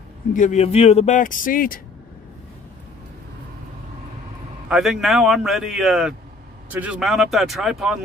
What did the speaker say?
Give you a view of the back seat. I think now I'm ready to just mount up that tripod and